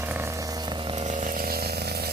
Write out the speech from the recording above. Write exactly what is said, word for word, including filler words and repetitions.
(no speech)